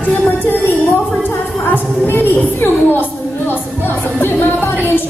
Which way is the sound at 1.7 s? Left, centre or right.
Left.